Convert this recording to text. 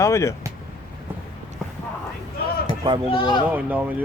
Devam ediyor. Top kayboldu bu arada. Oyun devam ediyor.